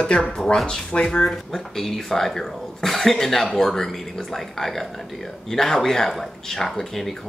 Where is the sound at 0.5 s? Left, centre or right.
Centre.